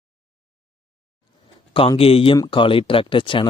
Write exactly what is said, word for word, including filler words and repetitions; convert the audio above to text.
காங்கேயம் காளை tractor channel.